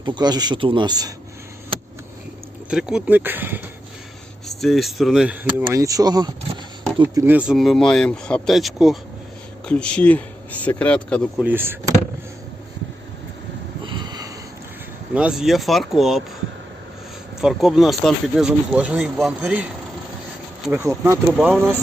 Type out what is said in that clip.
Покажу, що тут у нас. Трикутник. З цієї сторони немає нічого. Тут під низом ми маємо аптечку, ключі, секретка до коліс. У нас є фаркоп. Фаркоп у нас там під низом зложений в бампері. Вихлопна труба у нас.